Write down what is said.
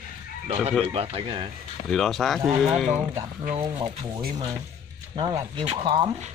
Đo hết được 3 tấn hả? Thì đo sát chứ. Hết luôn, cặp luôn, một bụi mà. Nó là kêu khóm.